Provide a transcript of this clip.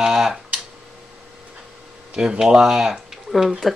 Ty vole. No, tak.